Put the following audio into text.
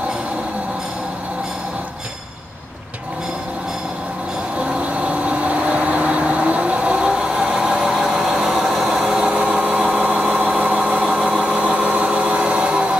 (no speech)